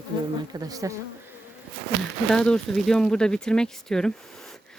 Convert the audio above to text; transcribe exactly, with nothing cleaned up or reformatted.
Diyorum arkadaşlar. Daha doğrusu videomu burada bitirmek istiyorum.